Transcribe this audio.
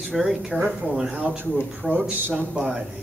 Very careful in how to approach somebody.